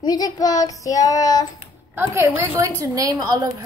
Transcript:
Music box, tiara. Okay, we're going to name all of her.